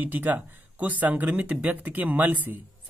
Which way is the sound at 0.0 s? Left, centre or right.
Right.